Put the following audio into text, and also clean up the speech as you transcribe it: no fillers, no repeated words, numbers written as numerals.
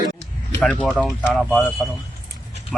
చనిపోవడం చాలా బాధాకరం.